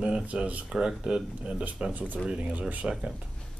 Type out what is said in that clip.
Minutes as corrected and dispense with the reading. Is there a second?